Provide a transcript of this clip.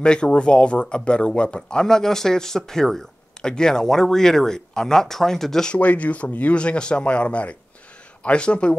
make a revolver a better weapon. I'm not going to say it's superior. Again, I want to reiterate, I'm not trying to dissuade you from using a semi-automatic. I simply